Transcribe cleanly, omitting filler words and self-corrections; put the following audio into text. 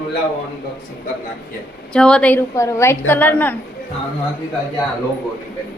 લાવો, અનબોક્સિંગ કરી નાખીએ. જોવો તો ઉપર વ્હાઈટ કલર નો ને. આમાંથી તો આજે આ લોગો નીકળી.